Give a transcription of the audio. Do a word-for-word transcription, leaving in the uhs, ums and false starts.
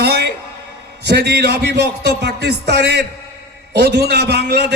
হয়, সেদিন অবিভক্ত পাকিস্তানের অধুনা বাংলাদেশ।